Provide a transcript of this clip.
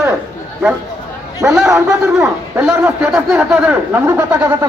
ಎಲ್ಲಾರು ಅನ್ಕೋತೀರಿ ನೀವು, ಎಲ್ಲಾರು ನಾವು ಸ್ಟೇಟಸ್ನಾಗ ಹಾಕೋದೇವಿ, ನಮಗೂ ಗೊತ್ತಾಗತ್ತ.